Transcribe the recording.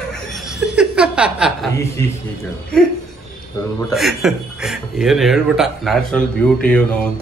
ಏನು ಹೇಳ್ಬಿಟ್ಟ, natural beauty ಇವನು ಅಂತ.